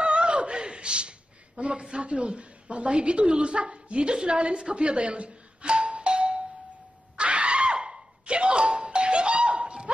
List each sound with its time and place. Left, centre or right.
0.0 s chuckle: right
1.8 s speech: right
2.1 s a woman's voice: right
7.2 s doorbell: right